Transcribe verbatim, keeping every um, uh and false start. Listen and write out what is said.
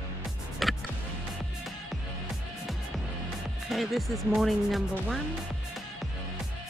Okay, this is morning number one.